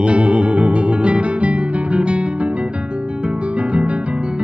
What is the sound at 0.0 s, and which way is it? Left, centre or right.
Music, right.